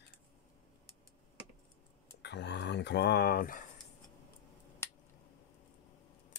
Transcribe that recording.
Come on, come on.